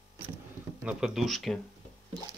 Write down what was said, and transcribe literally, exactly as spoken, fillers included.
На подушке.